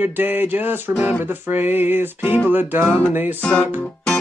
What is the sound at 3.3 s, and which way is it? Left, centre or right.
Music, left.